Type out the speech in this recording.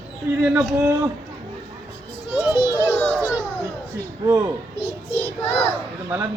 இது என்ன பூ? பிச்சிப்பூ. இது மலர்.